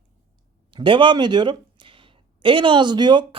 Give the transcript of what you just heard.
Devam ediyorum. En az diyor.